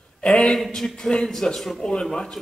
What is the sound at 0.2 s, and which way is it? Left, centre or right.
A man's voice, centre.